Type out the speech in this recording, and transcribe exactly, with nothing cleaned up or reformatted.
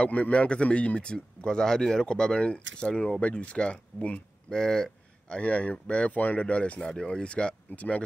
Me ankasa meyi me ti because aha de na ɛrekɔ barbering salon, ɔbɛgye sika bom bɛyɛ ahe ahe, bɛyɛ four hundred dollars na ade ɔyɛ sika, nti me ankasa.